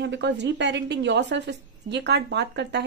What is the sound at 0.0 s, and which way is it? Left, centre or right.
A woman's voice, right.